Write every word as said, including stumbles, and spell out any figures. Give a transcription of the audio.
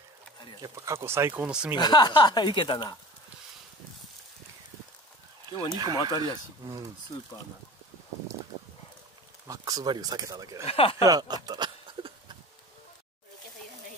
やっぱ過去最高の炭が出てました。いけたな。でもにこも当たりやし、うん、スーパーな。マックスバリュー避けただけであったら。